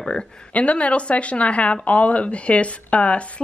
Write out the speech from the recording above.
In the middle section, I have all of his